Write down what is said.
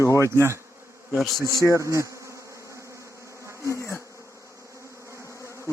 Сьогодні 1 червня. І